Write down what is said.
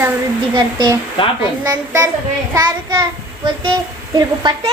समृद्धी करते. का पण? आणि नंतर सारखं बोलते, तेरे को पता.